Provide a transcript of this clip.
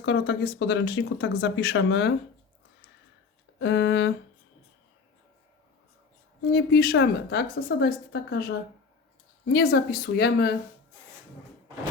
Skoro tak jest w podręczniku, tak zapiszemy. Nie piszemy, tak? Zasada jest taka, że nie zapisujemy.